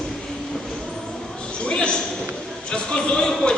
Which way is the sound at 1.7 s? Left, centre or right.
Left.